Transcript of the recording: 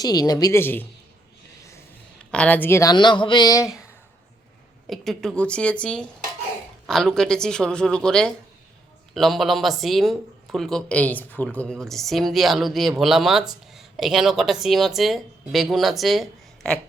না বিদেশি। আর আজকে রান্না হবে, একটু একটু গুছিয়েছি, আলু কেটেছি সরু সরু করে, লম্বা লম্বা সিম, ফুলকপি, এই ফুলকপি বলছি, সিম দিয়ে আলু দিয়ে ভোলা মাছ। এখানেও কটা সিম আছে, বেগুন আছে, এক।